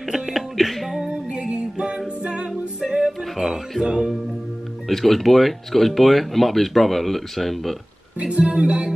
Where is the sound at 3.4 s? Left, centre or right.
Centre.